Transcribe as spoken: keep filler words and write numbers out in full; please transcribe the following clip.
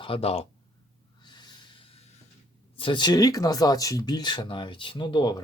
Гадав. Це чи рік назад, чи й більше навіть. Ну добре.